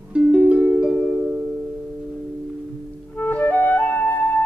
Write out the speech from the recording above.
(no speech)